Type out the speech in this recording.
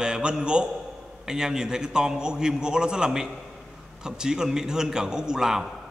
Về vân gỗ, anh em nhìn thấy cái tom gỗ, ghim gỗ nó rất là mịn, thậm chí còn mịn hơn cả gỗ gụ Lào.